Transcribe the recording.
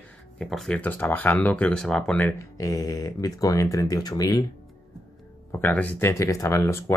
Que por cierto está bajando, creo que se va a poner Bitcoin en 38.000, porque la resistencia que estaba en los